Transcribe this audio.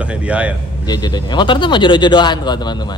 Dia ya. Dia jodohnya. Motor tuh mau jodoh-jodohan kok teman-teman.